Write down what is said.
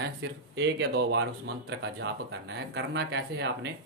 सिर्फ एक या दो बार उस मंत्र का जाप करना है। करना कैसे है आपने?